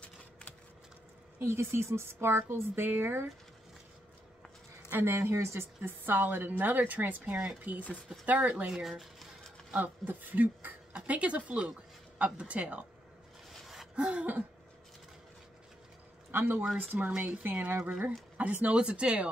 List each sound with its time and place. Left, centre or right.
0.0 s a sound: left
1.4 s a woman's voice: right
5.0 s a woman's voice: right
5.6 s a woman's voice: right
8.6 s speech: centre
9.8 s speech: right
11.0 s speech: right
13.9 s throat clearing: centre
16.3 s a woman's voice: right